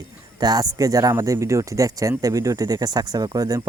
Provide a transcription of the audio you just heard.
তা আজকে যারা আমাদের ভিডিওটি দেখছেন, তা ভিডিওটি দেখে সাবস্ক্রাইব করে দেন।